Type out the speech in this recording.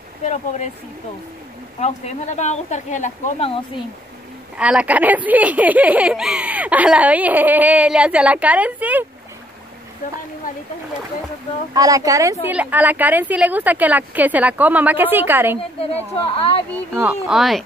Pero pobrecitos, a ustedes no les van a gustar que se las coman, ¿o sí? A la Karen sí. A la, oye, le hace a la Karen sí. Son animalitos indefensos todos. A la Karen sí le gusta que se la coman, ¿va que sí, Karen? Tienen derecho a vivir. No, ay.